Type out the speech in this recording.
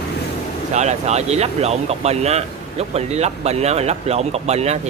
Sợ là sợ chỉ lắp lộn cọc bình á, lúc mình đi lắp bình á, mình lắp lộn cọc bình á thì.